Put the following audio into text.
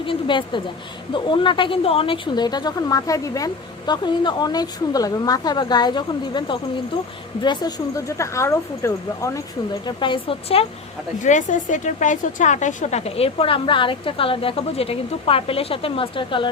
কিন্তু ভেস্তে যায়। কিন্তু ওড়নাটা কিন্তু অনেক সুন্দর। এটা যখন মাথায় দিবেন তখন কিন্তু অনেক সুন্দর লাগবে। মাথায় বা গায়ে যখন দিবেন তখন কিন্তু ড্রেসের সৌন্দর্যটা আরও ফুটে উঠবে, অনেক সুন্দর। এটার প্রাইস হচ্ছে, ড্রেসের সেটের প্রাইস হচ্ছে 2800 টাকা। এরপর আমরা আরেকটা কালার দেখাবো, যেটা কিন্তু পার্পেলের সাথে মাস্টার কালার।